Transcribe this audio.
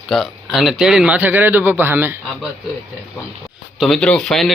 અને તેડીને માથે કરાવી દો પપ્પા સામે. આ બધું છે પંખો. તો મિત્રો, ફાઇનલ.